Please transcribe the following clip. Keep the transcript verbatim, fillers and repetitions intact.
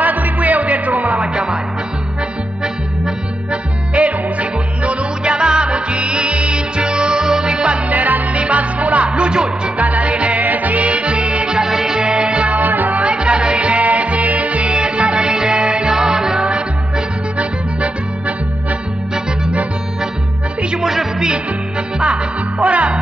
Ora tu dico io terzo come la va a chiamare. E lo secondo lo chiamiamo Ciccio, che quando era di Pascola, lo ciuccio, Catarine, sì, sì, Catarine, no, no, e Catarine, sì, sì, Catarine, no, no. Diciamo tre figli, ma ora.